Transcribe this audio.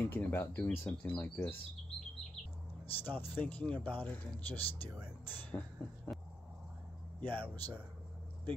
Thinking about doing something like this. Stop thinking about it and just do it. Yeah, it was a big